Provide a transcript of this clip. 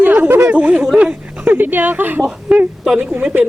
อย่าถูอย่าถูอย่าถูแรง นิดเดียวค่ะ โอ้ตอนนี้กูไม่เป็น